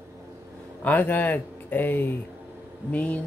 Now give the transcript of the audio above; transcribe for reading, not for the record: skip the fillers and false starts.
I got a mean.